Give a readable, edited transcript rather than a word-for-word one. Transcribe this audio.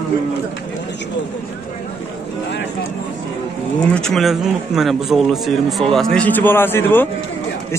13 million so'm bo'pti mana buzovli sigirimiz savdosi. Nechinchi bolasi edi bu?